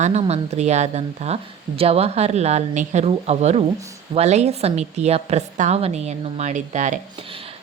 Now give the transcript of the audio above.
ಪ್ರಧಾನಮಂತ್ರಿಯಾದಂತಹ ಜವಾಹರ್ಲಾಲ್ ನೆಹರು ಅವರು ವಲಯ ಸಮಿತಿಯ ಪ್ರಸ್ತಾವನೆಯನ್ನು ಮಾಡಿದ್ದಾರೆ.